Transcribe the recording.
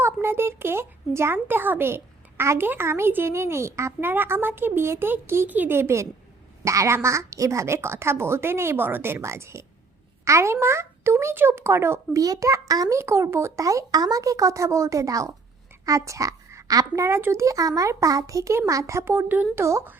আপনাদেরকে জানতে হবে। আগে আমি জেনে নেই আপনারা আমাকে বিয়েতে কি কি দেবেন। দাঁড়া মা, এভাবে কথা বলতে নেই বড়দের মাঝে। আরে মা, তুমি চুপ করো, বিয়েটা আমি করব, তাই আমাকে কথা বলতে দাও। আচ্ছা, আপনারা যদি আমার পা থেকে মাথা পর্যন্ত